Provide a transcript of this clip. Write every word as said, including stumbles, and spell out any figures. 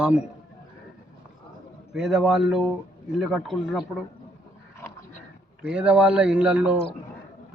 పేదవాళ్ళు ఇల్లు కట్టుకుంటున్నప్పుడు పేదవాళ్ళ ఇళ్ళల్లో.